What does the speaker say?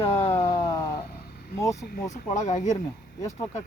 ಮೋಸಕ್ಕೆ ಒಳಗಾಗಿರಿ ನೀವು. ಎಷ್ಟು ರೊಕ್ಕ?